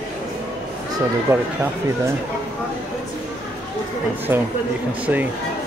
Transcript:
So they've got a cafe there. And so you can see.